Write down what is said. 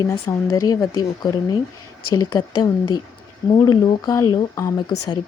సౌందర్యవతి ఒకరుని చెలికత్తె ఉంది. మూడు లోకాల్లో ఆమెకు సరి.